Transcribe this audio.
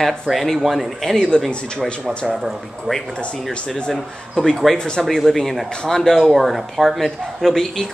Pet for anyone in any living situation whatsoever. It'll be great with a senior citizen. It'll be great for somebody living in a condo or an apartment. It'll be